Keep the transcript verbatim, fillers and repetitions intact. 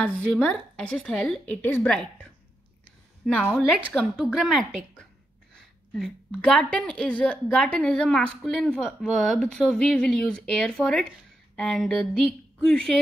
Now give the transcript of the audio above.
Zimmer, es ist hell, it is bright. Now let's come to Grammatik. Garten is a, Garten is a masculine verb, so we will use er for it, and die Küche.